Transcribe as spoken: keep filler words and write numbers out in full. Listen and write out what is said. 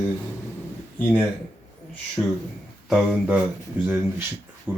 Yine şu dağın da üzerinde ışık.